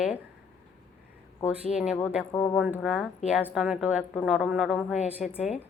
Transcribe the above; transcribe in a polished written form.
কষিয়ে নেব। দেখো বন্ধুরা, পেঁয়াজ টমেটো একটু নরম নরম হয়ে এসেছে।